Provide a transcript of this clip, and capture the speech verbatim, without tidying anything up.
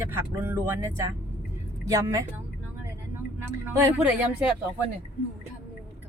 จะผักล้วนๆนะจ๊ะ ยำไหม น้องน้องอะไรนะน้องน้ำน้อง เฮ้ยผู้ใดยำแซ่บสองคนเนี่ย หนูทำกับ